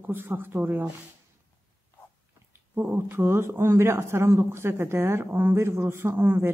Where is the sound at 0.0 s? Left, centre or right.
Right.